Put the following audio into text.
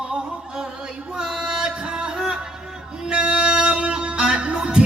เอ่ยวาทะ นามอนุท